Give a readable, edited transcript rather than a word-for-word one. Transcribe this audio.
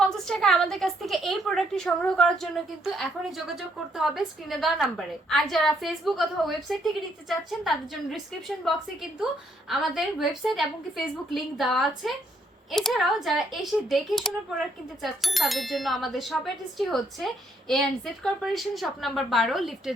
50 টাকা আমাদের কাছ থেকে এই প্রোডাক্টটি সংগ্রহ করার জন্য কিন্তু এখনই যোগাযোগ করতে হবে স্ক্রিনে দেওয়া নাম্বারে। আর যারা ফেসবুক অথবা ওয়েবসাইট থেকে নিতে চাচ্ছেন, তাদের জন্য ডিসক্রিপশন বক্সে কিন্তু আমাদের ওয়েবসাইট এবং কি ফেসবুক লিঙ্ক দেওয়া আছে। এছাড়াও যারা এসে দেখে শুনে প্রোডাক্ট কিনতে চাচ্ছেন, তাদের জন্য আমাদের শপ অ্যাড্রেসটি হচ্ছে A&Z corporation, shop number 12, লিফটের।